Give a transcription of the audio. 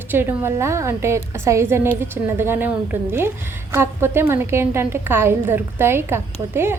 చేయడం వల్ల అంటే సైజ్ అనేది చిన్నదిగానే ఉంటుంది. కాకపోతే మనకేంటంటే కాయలు దొరుకుతాయి. కాకపోతే.